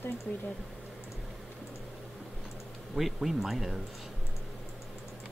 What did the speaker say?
Think we did. We might have.